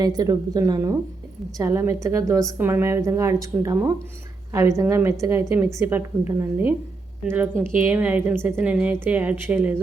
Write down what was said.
అయితే రుబ్బుతున్నాను. చాలా మెత్తగా దోశకు మనం ఏ విధంగా ఆడించుకుంటామో ఆ విధంగా మెత్తగా అయితే మిక్సీ పట్టుకుంటానండి. ఇందులోకి ఇంకేమి ఐటమ్స్ అయితే నేనైతే యాడ్ చేయలేదు.